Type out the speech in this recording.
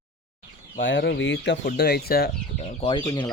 വയറ് വീക്ക ഫുഡ് കഴിച്ച കോഴിക്കുഞ്ഞുങ്ങളാണ്.